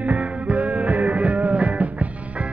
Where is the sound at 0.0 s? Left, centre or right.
Right.